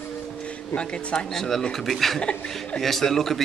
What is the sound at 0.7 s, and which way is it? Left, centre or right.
Speech, centre.